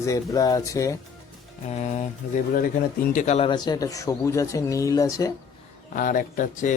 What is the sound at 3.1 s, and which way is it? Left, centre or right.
Speech, left.